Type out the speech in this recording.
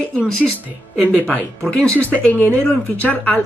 Insiste en Depay? ¿Por qué insiste en enero en fichar al